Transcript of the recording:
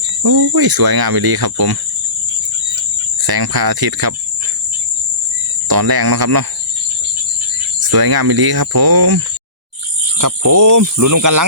โอ้ย สวยงามอีหลีครับผม แสงพระอาทิตย์ครับ ตอนแลงเนาะครับเนาะ สวยงามอีหลีครับผม ครับผม ลุ้นนำกันหลัง